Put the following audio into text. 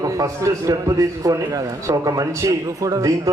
First step తీసుకొని so ఒక మంచి దీంతో.